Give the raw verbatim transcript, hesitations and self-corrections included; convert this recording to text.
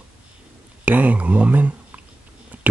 Dang, woman.